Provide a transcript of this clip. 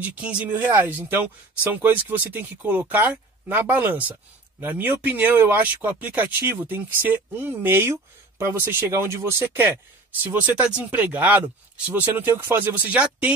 De 15 mil reais. Então, são coisas que você tem que colocar na balança. Na minha opinião, eu acho que o aplicativo tem que ser um meio para você chegar onde você quer. Se você está desempregado, se você não tem o que fazer, você já tem.